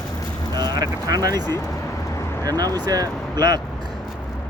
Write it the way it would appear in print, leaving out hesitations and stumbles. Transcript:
আর একটা ঠান্ডা নিছি, এটার নাম হচ্ছে ব্ল্যাক।